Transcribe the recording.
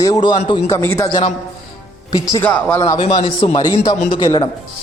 దేవుడు అంటూ ఇంకా మిగతా జనం పిచ్చిగా వాళ్ళని అభిమానిస్తూ మరింత ముందుకు వెళ్ళడం.